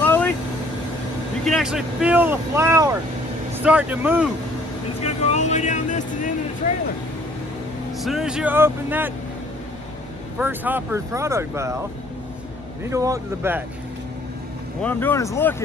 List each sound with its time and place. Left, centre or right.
0.0 s vehicle: centre
1.4 s speech: centre
5.0 s vehicle: left
8.0 s speech: centre
10.4 s speech: centre
12.9 s speech: centre
14.8 s speech: centre